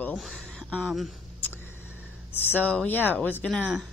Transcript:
So yeah, I was gonna